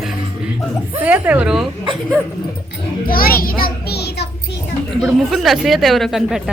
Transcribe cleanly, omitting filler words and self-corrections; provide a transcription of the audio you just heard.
సీత ఎవరు? ఇప్పుడు ముకుంద సీత ఎవరు కనిపెట్టాలి.